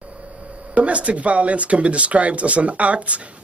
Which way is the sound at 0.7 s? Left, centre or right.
Right.